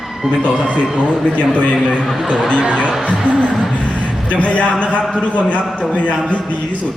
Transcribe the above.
คุณเป็นโตศักดิ์สิทธิ์โอ้ไม่เตรียมตัวเองเลยพี่โตดีกว่าเยอะ จะพยายามนะครับทุกๆคนครับจะพยายามให้ดีที่สุด